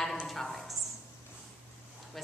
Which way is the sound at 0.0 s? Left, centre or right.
Centre.